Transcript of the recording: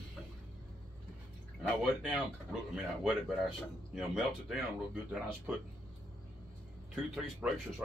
And I wet it down. I mean, I wet it, but I, you know, melt it down real good. Then I just put 2-3 sprays.